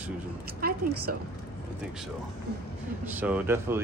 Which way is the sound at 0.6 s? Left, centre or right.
Right.